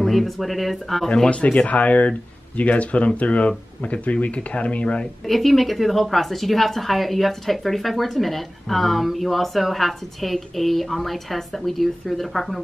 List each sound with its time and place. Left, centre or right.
0.0 s a woman's voice: centre
1.0 s speech: left
5.2 s a woman's voice: centre